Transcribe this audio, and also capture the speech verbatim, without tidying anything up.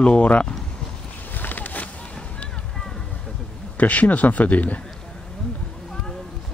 Allora, Cascina San Fedele.